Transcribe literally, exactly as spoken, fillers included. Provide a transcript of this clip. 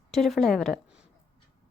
മറ്റൊരു ഫ്ലേവർ.